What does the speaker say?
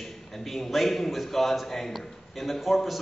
And being laden with God's anger. In the corpus